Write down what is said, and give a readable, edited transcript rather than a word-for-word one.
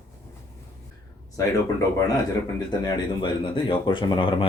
Side open ടോപ്പാണ്. അജ്രക് പ്രിന്റിൽ തന്നെയാണ് ഇതും വരുന്നത്. യോക്ക് പോർഷൻ മനോഹരമായ.